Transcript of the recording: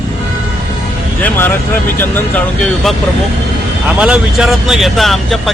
जय महाराष्ट्र. मी चंदन साळुंके, विभाग प्रमुख. आम्हाला विचारात न घेता आमच्या.